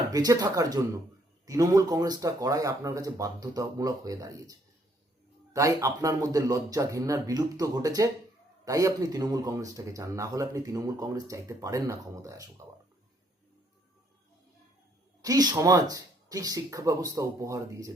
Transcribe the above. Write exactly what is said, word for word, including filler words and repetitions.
বেঁচে থাকার জন্য তৃণমূল কংগ্রেসটা করাই আপনার কাছে বাধ্যতামূলক হয়ে দাঁড়িয়েছে। তাই আপনার মধ্যে লজ্জা ঘেন্নার বিলুপ্ত ঘটেছে, তাই আপনি তৃণমূল কংগ্রেসটাকে চান। না হলে আপনি তৃণমূল কংগ্রেস চাইতে পারেন না ক্ষমতায় আসুক আবার। কি সমাজ, কি শিক্ষা ব্যবস্থা উপহার দিয়েছে।